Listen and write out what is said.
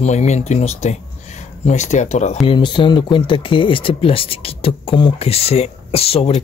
Movimiento y no esté atorado. Miren, me estoy dando cuenta que este plastiquito como que se sobre.